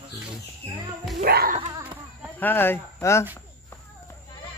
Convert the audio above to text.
Hi. Ah?